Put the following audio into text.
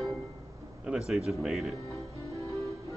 Unless they just made it.